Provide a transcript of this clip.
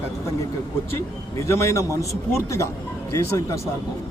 ఖచ్చితంగా ఇక్కడికి వచ్చి నిజమైన మనస్ఫూర్తిగా జయశంకర్ సార్కు.